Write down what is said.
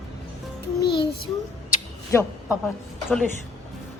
তুমি এসো। যাও পাপা, চলে এসো।